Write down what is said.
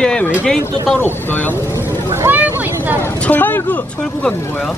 외계인 또 따로 없어요? 철구 있어요. 철구? 철구가 뭐야?